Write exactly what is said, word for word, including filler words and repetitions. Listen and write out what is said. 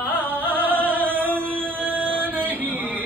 नहीं।